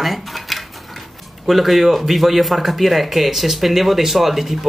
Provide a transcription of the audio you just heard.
Quello che io vi voglio far capire è che se spendevo dei soldi tipo